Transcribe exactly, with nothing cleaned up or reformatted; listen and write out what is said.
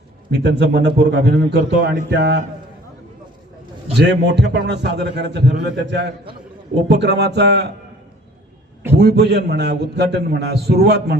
मी त्यांचं मनपूर्वक अभिनंदन करतो आणि त्या जे मोठ्या प्रमाणात साजरं करायचं ठरवलं, त्याच्या उपक्रमाचा भूमिपूजन म्हणा, उद्घाटन म्हणा, सुरुवात म्हणा.